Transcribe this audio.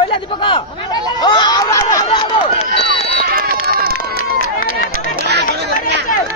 Dipak.